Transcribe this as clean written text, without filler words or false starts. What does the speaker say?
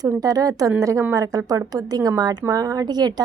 ఉంటారు, అది తొందరగా మరకలు పడిపోద్ది. ఇంకా మాటి మాటికి.